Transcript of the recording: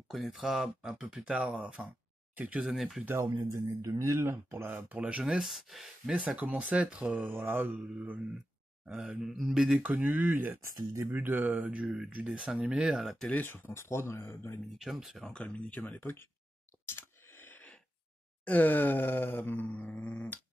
Connaîtra un peu plus tard, enfin quelques années plus tard, au milieu des années 2000, pour la jeunesse, mais ça commençait à être voilà, une BD connue. C'était le début du dessin animé à la télé sur France 3 dans les Minikeums, parce qu'il y avait encore les Minikeums à l'époque.